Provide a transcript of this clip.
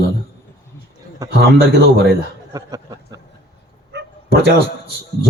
झाला. हा आमदारकीला उभा राहिला. प्रचार.